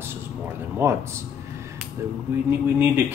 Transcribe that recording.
More than once. We need to